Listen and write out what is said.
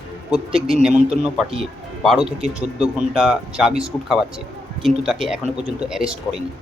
প্রত্যেক দিন নেমন্তন্ন পাঠিয়ে 12 থেকে 14 ঘন্টা চা বিস্কুট খাওয়াচ্ছে, কিন্তু তাকে এখনও পর্যন্ত অ্যারেস্ট করেনি।